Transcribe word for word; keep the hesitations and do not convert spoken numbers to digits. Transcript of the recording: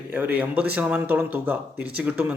ഒരു എൺപത് ശതമാനത്തോളം തുക തിരിച്ചു കിട്ടും.